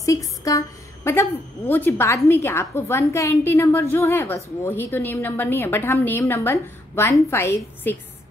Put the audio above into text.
6 का मतलब वो चीज बाद में क्या, आपको 1 का एंटी नंबर जो है बस वो ही तो नेम नंबर नहीं है, बट हम नेम नंबर 1 5 6।